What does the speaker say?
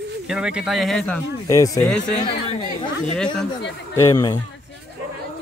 Quiero ver qué talla es esta. S. S. Y esta. M.